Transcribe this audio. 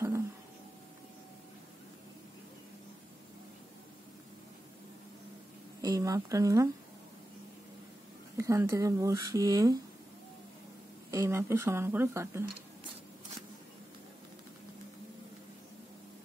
এই মাপটা নিলাম, এখান থেকে বসিয়ে এই মাপে সমান করে কাটলাম।